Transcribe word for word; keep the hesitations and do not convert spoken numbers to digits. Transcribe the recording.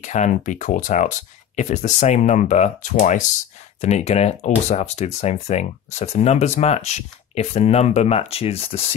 Can be caught out. If it's the same number twice, then you're gonna also have to do the same thing. So if the numbers match, if the number matches the